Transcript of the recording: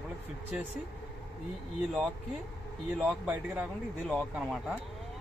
Fit చేసి ఈ లాక్కి, ఈ లాక్ బయటికి రాకుండా ఇది లాక్ అనమాట.